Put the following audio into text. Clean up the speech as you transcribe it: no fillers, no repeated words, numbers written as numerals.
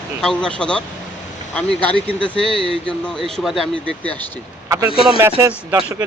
ঠাকুরগাঁ সদর। আমি গাড়ি কিনতেছে, এই জন্য এই সুবাদে আমি দেখতে আসছি। আপনার কোনো মেসেজ দর্শকের?